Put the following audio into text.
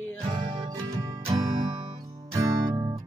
(no speech)